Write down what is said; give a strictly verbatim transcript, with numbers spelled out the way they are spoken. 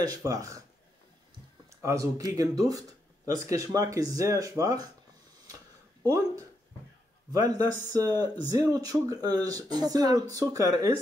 Schwach. Also gegen Duft, das Geschmack ist sehr schwach. Und weil das äh, Zero, Zucker, äh, Zero Zucker ist,